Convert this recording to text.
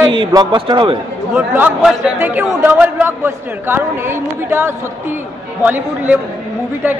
Blockbuster হবে? Blockbuster থেকেও double blockbuster, কারণ এই মুভিটা সত্যি বলিউড মুভিটাকে।